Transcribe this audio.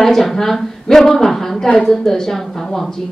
来讲，它没有办法涵盖真的像环网金。